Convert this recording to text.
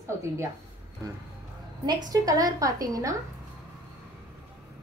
South India. Next colour பார்த்தீங்கன்னா.